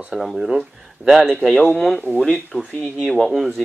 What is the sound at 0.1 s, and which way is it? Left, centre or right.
Speech, centre.